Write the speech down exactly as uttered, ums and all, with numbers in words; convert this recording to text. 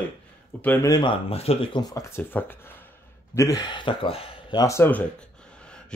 Úplně minimální, mají to teď v akci, fakt. Kdyby, takhle, já jsem řekl,